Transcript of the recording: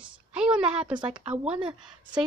I hate when that happens. Like, I want to say